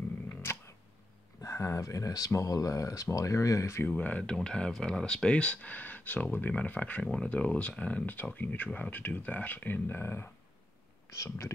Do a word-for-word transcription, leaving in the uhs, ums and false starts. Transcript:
have in a small, uh, small area if you uh, don't have a lot of space. So we'll be manufacturing one of those and talking you through how to do that in uh, some videos.